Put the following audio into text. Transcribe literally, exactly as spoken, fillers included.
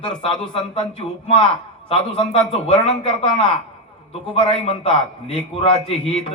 तर साधू संतांची उपमा, साधू संतांचं वर्णन करताना तुकोबाराई म्हणतात, लेकुराचे हित.